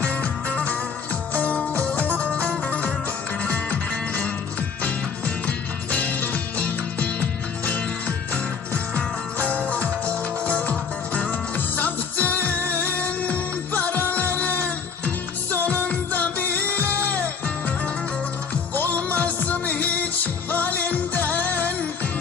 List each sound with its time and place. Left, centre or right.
0.2 s music: left
5.9 s music: left
16.8 s music: right
18.7 s music: left